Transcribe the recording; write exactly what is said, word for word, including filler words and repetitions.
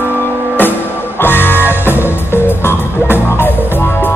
(no speech)